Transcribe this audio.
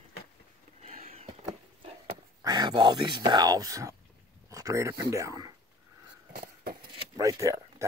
I have all these valves straight up and down. Right there.